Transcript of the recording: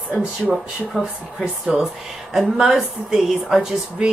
And Swarovski crystals, and most of these I just